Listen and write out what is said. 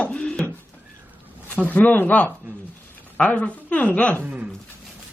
귀여운가? 안에서 씹히는 게.